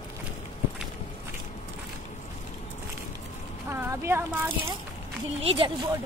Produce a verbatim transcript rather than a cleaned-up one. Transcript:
हाँ, अभी हम आ गए हैं दिल्ली जल बोर्ड।